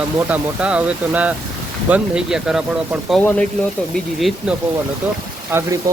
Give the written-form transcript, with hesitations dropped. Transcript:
મોટા મોટા. હવે તો ના બંધ થઈ ગયા કરા પડવા, પણ પવન એટલો હતો, બીજી રીતનો પવન હતો. આગળ.